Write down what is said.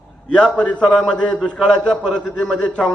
या परिसरामध्ये दुष्काळाच्या परिस्थितीमध्ये छावणी.